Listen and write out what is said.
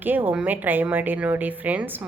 ಒಮ್ಮೆ ಟ್ರೈ ಮಾಡಿ ನೋಡಿ ಫ್ರೆಂಡ್ಸ್.